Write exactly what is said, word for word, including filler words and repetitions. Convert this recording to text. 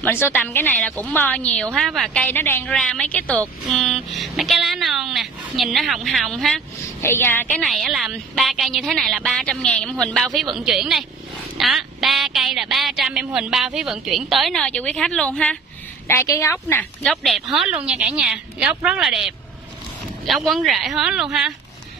Mình sưu tầm cái này là cũng bo nhiều ha, và cây nó đang ra mấy cái tuột, mấy cái lá non nè, nhìn nó hồng hồng ha. Thì cái này là ba cây như thế này là ba trăm ngàn, em Huỳnh bao phí vận chuyển đây. Đó, ba cây là ba trăm, em Huỳnh bao phí vận chuyển tới nơi cho quý khách luôn ha. Đây cái gốc nè, gốc đẹp hết luôn nha cả nhà, gốc rất là đẹp, gốc quấn rễ hết luôn ha.